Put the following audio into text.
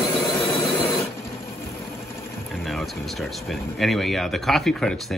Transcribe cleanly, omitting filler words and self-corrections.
And now it's going to start spinning. Anyway, yeah, the coffee credits thing.